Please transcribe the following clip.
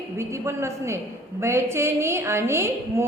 भीती पण नसणे, बेचैनी आणि.